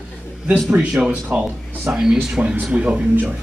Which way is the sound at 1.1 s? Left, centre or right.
Right.